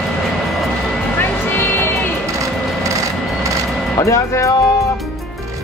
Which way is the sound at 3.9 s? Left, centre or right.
Left.